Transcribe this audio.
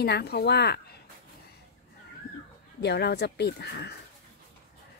นะ เพราะว่า เดี๋ยวเราจะปิดค่ะ